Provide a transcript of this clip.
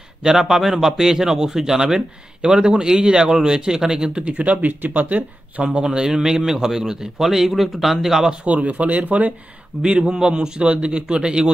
যারা পাবেন বা পেয়েছেন অবশ্যই জানাবেন। এবারে দেখুন এই যে জায়গাগুলো রয়েছে এখানে কিন্তু কিছুটা বৃষ্টিপাতের সম্ভাবনা, মেঘ মেঘ হবে এগুলোতে, ফলে এইগুলো একটু ডান দিকে আবার সরবে, ফলে এর ফলে বীরভূম বা মুর্শিদাবাদের দিকে একটু এটা এগোতে।